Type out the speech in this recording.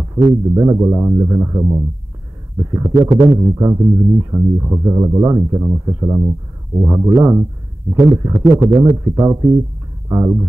להפריד בין הגולן לבין החרמון. בשיחתי הקודמת, ומכאן אתם מבינים שאני חוזר לגולן, אם כן הנושא שלנו הוא הגולן, אם כן בשיחתי הקודמת סיפרתי על